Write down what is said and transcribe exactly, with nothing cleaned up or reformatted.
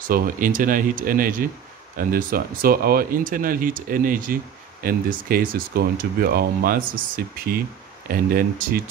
So internal heat energy and this one. So our internal heat energy in this case is going to be our mass C P and then T.